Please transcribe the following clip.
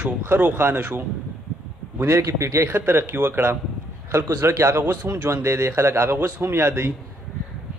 شو، ښه روښانه شو. بونیر کې PTI ښه ترقي وکړه، خلکو زړه کې هغه اوس هم ژوندی دی، خلک هغه اوس هم یادوي.